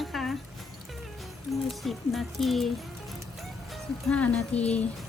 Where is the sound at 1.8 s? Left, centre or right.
Centre.